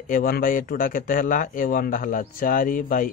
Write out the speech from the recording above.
A1 by A2ଟା କେତେ ହେଲା? A1ଟା ହେଲା 4 ବାଇ।